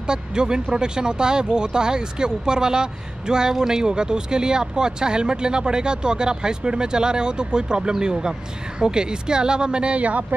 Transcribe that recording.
तक जो wind protection होता है वो होता है, इसके ऊपर वाला जो है वो नहीं होगा। तो उसके लिए आपको अच्छा हेलमेट लेना पड़ेगा। तो अगर आप हाई स्पीड में चला रहे हो तो कोई प्रॉब्लम नहीं होगा। ओके, इसके अलावा मैंने यहाँ पे